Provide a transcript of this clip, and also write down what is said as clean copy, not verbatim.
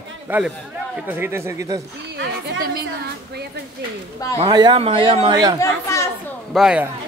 Dale, quítese, quítese, quítese. Sí, es que también voy a perder. Más allá, más allá, más allá. Vaya.